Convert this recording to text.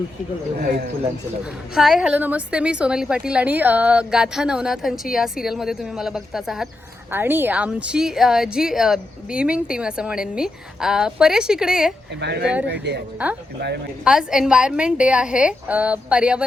White फुलांचं लावतो. हाय, hello, नमस्ते. मी सोनाली पाटील आणि गाथा नवनाथांची या सिरियलमध्ये तुम्ही मला बघताच आहात. आणि आमची जी बीमिंग टीम असं म्हणेन मी, परेश इकडे आहे. तर आ? आज एन्व्हायरमेंट डे आहे, पर्यावरण.